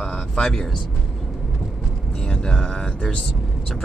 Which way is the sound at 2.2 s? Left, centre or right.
Left.